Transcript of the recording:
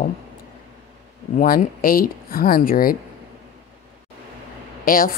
1-800 F.